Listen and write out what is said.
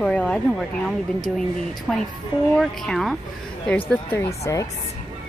Tutorial I've been working on. We've been doing the 24 count. There's the 36.